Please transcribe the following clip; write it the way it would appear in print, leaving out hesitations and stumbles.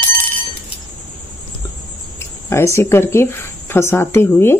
ऐसे करके फंसाते हुए।